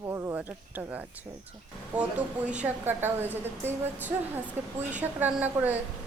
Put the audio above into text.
বড় আর একটা গাছ হয়েছে। কত পুঁই শাক কাটা হয়েছে দেখতেই পাচ্ছ। আজকে পুঁই শাক রান্না করে।